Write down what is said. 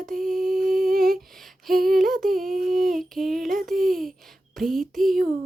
ಹೇಳದೆ ಕೇಳದೆ ಪ್ರೀತಿಯು.